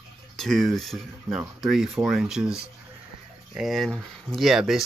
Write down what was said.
3, 4 inches. And yeah, basically.